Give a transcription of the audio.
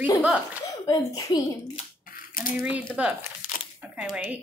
Read the book. With cream. Let me read the book. Okay, wait.